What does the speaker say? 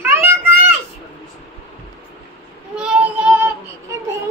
Hello guys, मेरे।